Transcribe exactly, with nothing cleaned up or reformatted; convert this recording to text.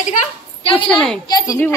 कुछ नहीं। तुम भी।